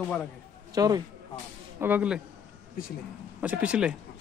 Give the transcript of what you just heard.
दोबारा के। चारों ही? हाँ। अब अगले? पिछले। अच्छा, पिछले।